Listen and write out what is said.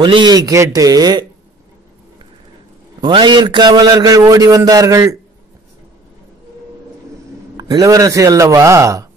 ஒலியை கேட்டு வாயிற்காவலர்கள் ஓடி வந்தார்கள். இளவரசி அல்லவா?